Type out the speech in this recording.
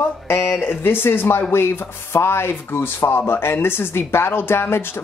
And this is my Wave 5 Goosfraba, and this is the battle damaged